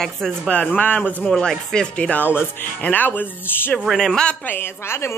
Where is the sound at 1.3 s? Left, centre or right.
Centre.